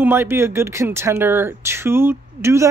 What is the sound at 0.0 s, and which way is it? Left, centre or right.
Speech, centre.